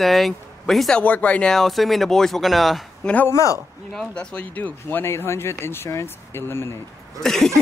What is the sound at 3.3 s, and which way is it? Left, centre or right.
Speech, left.